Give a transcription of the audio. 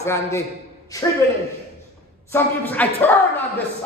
And the tribulations. Some people say, I turn on the